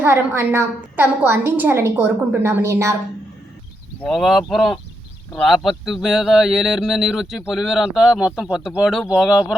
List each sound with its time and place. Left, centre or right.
0.0 s a woman's voice: right
4.0 s speech: centre